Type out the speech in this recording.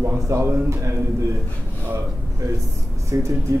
1000 and it's 60 dB.